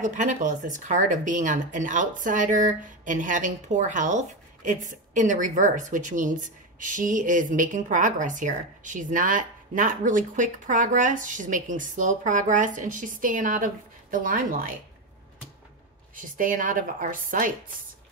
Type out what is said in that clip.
Of Pentacles, this card of being an outsider and having poor health, it's in the reverse, which means she is making progress here. She's not really quick progress. She's making slow progress, and she's staying out of the limelight. She's staying out of our sights.